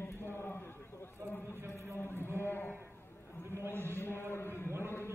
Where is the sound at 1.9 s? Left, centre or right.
Left.